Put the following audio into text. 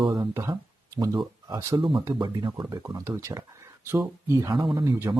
ಆದಂತಹ ಒಂದು ಅಸಲು ಮತ್ತು ಬಡ್ಡಿನ ಕೊಡಬೇಕು ಅನ್ನೋಂಥ ವಿಚಾರ. ಸೊ ಈ ಹಣವನ್ನು ನೀವು ಜಮಾ.